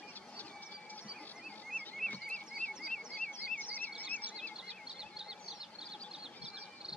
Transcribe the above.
(no speech)